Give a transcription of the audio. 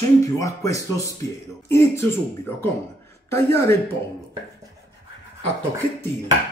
In più a questo spiedo. Inizio subito con tagliare il pollo a tocchettini.